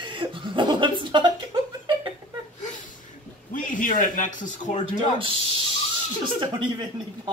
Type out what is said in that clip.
Let's not go there. We here at NexusCore do not... Just don't even.